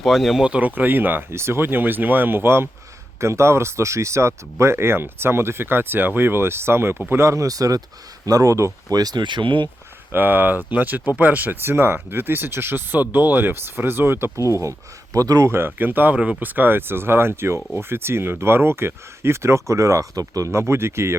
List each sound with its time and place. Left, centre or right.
0.0 s speech: centre
0.4 s speech: centre; by 9.0 s right
9.0 s speech: right
10.1 s speech: right
15.4 s speech: right